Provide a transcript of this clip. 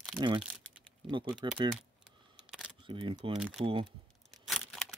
Anyway, a little quick rip here. See if we can pull anything cool.